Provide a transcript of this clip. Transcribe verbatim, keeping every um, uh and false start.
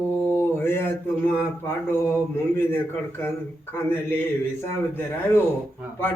હયાતમાં પાડો મમ્મીને કડકા ખાને લઈ વિસાવદર આવ્યો. હા.